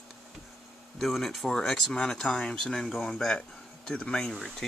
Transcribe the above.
Doing it for X amount of times and then going back to the main routine.